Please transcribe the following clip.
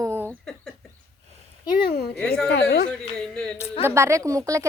ఎందుకు చేస్తారు? ఇంకా బర్రెకు ముక్కులకి.